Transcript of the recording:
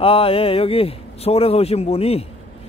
아, 예, 여기 서울에서 오신 분이.